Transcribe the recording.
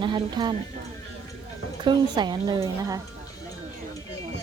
นะคะทุกท่าน ครึ่งแสนเลยนะคะ